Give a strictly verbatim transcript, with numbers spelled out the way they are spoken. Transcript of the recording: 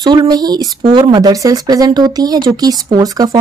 में ही spore mother cells present होती हैं जो कि स्पोर्स का।